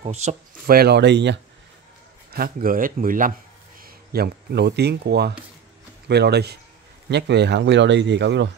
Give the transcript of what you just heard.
Con sub Velody nha, HGS 15, dòng nổi tiếng của Velody. Nhắc về hãng Velody thì có biết rồi.